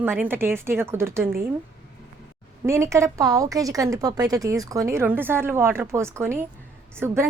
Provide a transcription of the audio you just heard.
మరింత టేస్టీగా కుదురుతుంది. నేను ఇక్కడ పావు కేజీ కందిపప్పు అయితే తీసుకొని 2 సార్లు వాటర్ పోసుకొని శుభ్రంగా.